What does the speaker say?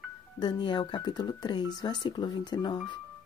Daniel capítulo 3, versículo 29.